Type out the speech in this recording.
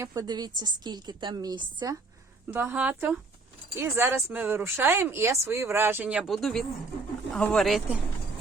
Подивіться, скільки там місця багато. І зараз ми вирушаємо, і я свої враження буду говорити.